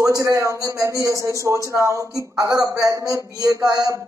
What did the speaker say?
सोच रहे होंगे, मैं भी ऐसा ही सोच रहा हूँ कि अगर अप्रैल में बीए का या